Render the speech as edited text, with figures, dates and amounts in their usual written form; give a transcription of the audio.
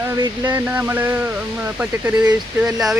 വീട്ടിൽ തന്നെ നമ്മൾ പച്ചക്കറി വേസ്റ്റ് എല്ലാ.